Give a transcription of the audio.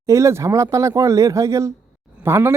এইলা ঝামেলা তানা করে লেট হয়ে গেল। ভান্ডানি।